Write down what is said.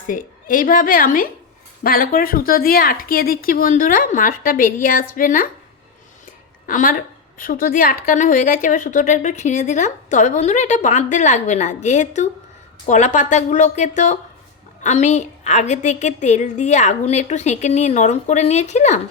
এইভাবে আমি ভালো করে সুতো দিয়ে আটকিয়ে দিচ্ছি বন্ধুরা, মাছটা বেরিয়ে আসবে না। আমার সুতো দিয়ে আটকানো হয়ে গেছে, এবার সুতোটা একটু ছিঁড়ে দিলাম। তবে বন্ধুরা এটা বাঁধতে লাগবে না, যেহেতু কলা পাতাগুলোকে তো আমি আগে থেকে তেল দিয়ে আগুনে একটু সেঁকে নিয়ে নরম করে নিয়েছিলাম।